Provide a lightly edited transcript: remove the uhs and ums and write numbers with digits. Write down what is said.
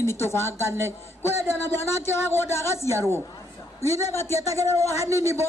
Tũbangane kwĩ hĩndĩ ona mwana akĩohagwo nda agaciarwo, githĩ gatietagĩrĩrwo hanini.